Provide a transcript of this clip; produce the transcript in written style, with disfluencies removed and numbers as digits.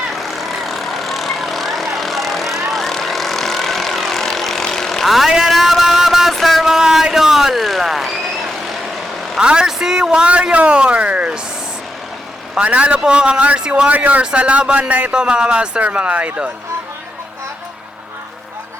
Ayan na mga master, mga idol. RC Warriors. Panalo po ang RC Warriors sa laban na ito, mga master, mga idol.